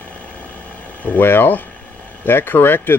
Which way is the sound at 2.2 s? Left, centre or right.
Left.